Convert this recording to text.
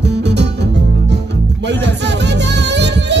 Mayiga.